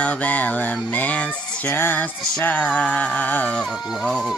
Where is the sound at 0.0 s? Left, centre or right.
Centre.